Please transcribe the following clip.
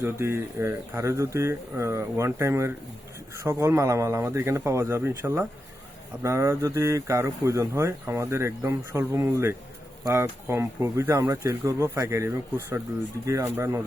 যদি কারো যদি ওয়ান টাইমের সকল মালামাল আমাদের এখানে পাওয়া যাবে ইনশাল্লাহ। আপনারা যদি কারো প্রয়োজন হয়, আমাদের একদম স্বল্প মূল্যে বা কম প্রফিটে আমরা সেল করবো। পাইকারি এবং খুচরা দুই দিকে আমরা নজর।